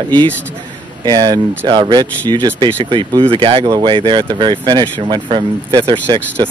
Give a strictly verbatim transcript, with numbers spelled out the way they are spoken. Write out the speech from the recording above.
East. And uh, Rich, you just basically blew the gaggle away there at the very finish and went from fifth or sixth to